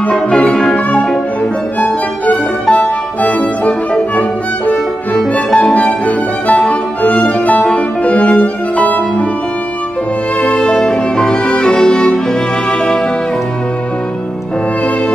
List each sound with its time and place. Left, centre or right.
0.3 s music: left
2.7 s music: left
4.2 s violin: left
5.7 s music: left
10.4 s music: left